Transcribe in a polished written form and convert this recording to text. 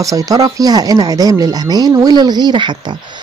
سيطرة، فيها انعدام للأمان وللغيرة حتى.